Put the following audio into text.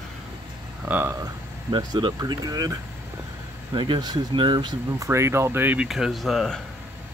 Messed it up pretty good. And I guess his nerves have been frayed all day because